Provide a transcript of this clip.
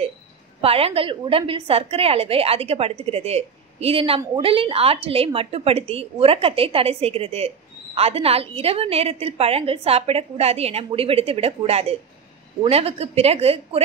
பழங்கள் உடம்பில் சர்க்கரை அளவை அதிகப்படுத்துகிறது. இது நம் உடலின் ஆற்றலை மட்டுப்படுத்தி உறக்கத்தை தடை செய்கிறது. அதனால் இரவு நேரத்தில் பழங்கள் சாப்பிடக்கூடாது என முடிவெடுத்து விடக்கூடாது. உணவுக்கு பிறகு.